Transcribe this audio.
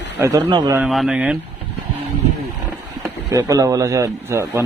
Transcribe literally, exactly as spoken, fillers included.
Ay, turno pala ni Manoy ngayon. Kaya pala wala siya sa kwan.